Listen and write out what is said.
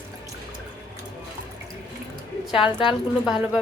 চাল ডালগুলো ভালোভাবে।